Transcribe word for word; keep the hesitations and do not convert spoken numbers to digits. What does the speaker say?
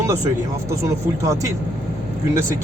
Onu da söyleyeyim. Hafta sonu full tatil. Günde sekiz.